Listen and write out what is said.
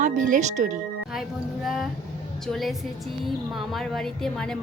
Village story. High বন্ধুরা, চলে এসেছি মামার বাড়িতে, মানে।